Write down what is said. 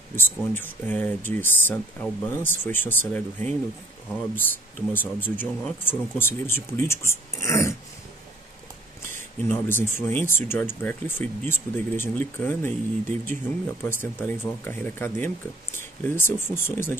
Visconde de St. Albans, foi chanceler do reino. Hobbes, Thomas Hobbes e John Locke foram conselheiros de políticos e nobres influentes. O George Berkeley foi bispo da Igreja Anglicana e David Hume, após tentar em vão a carreira acadêmica, ele exerceu funções na